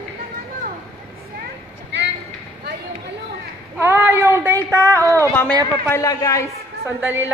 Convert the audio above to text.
Ah, yung data. Oh, mamaya pa pala, guys. Sandali lang.